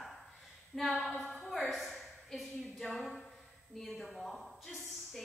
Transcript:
Now, of course, if you don't need the wall, just stay.